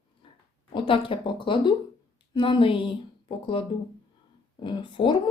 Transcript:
Отак я покладу, на неї покладу форму.